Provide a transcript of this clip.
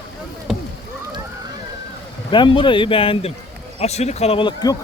Ben burayı beğendim. Aşırı kalabalık yok.